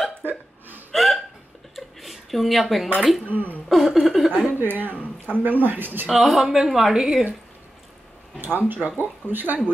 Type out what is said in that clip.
종이학 100마리? 응. 아니지. 300마리지. 아, 300마리. 다음 주라고? 그럼 시간이.